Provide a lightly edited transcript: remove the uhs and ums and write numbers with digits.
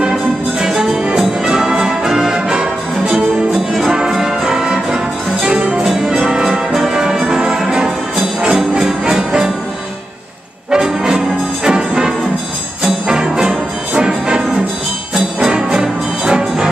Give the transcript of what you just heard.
(no speech)